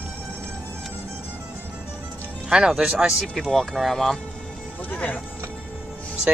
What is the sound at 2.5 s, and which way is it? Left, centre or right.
Speech, centre.